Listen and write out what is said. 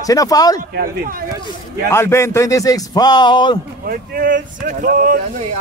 Sino foul? Alvin. Alvin, 26, foul. 14 seconds.